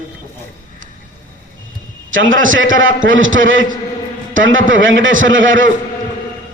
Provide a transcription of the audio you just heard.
Chandrasekhara cold storage Tondapu Venkateswarlu గారు.